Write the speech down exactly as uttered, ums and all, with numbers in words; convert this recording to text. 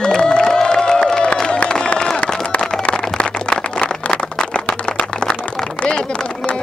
Quédate.